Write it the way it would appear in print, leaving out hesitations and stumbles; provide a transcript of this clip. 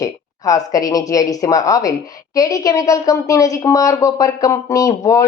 ખાસ કરીને જીઆઈડીસીમાં આવેલ કેડી કેમિકલ કંપની નજીક માર્ગો પર કંપની વોલ.